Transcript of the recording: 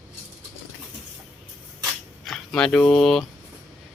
มาดู